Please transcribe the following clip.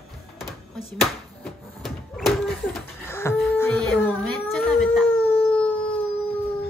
おしまい。いやいや、もうめっちゃ食べた。